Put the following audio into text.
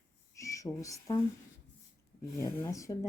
Шоста. І одна сюди.